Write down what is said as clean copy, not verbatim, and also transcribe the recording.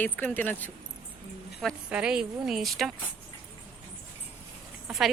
Ice cream తినొచ్చు. సరే ఇవ్వు, నీ ఇష్టం. సరి.